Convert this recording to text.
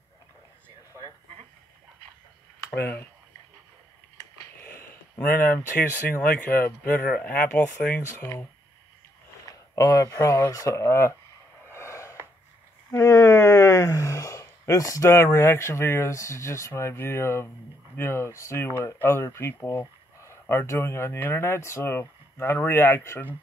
Zenith Flare. Yeah. Right now I'm tasting like a bitter apple thing, so. Oh, I promise. This is not a reaction video, this is just my video of, you know, see what other people are doing on the internet, so not a reaction.